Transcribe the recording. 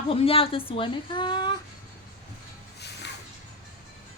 ผมยาวจะสวยไหมคะ?